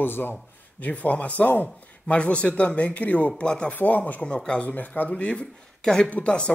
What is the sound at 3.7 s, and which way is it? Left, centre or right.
Speech, left.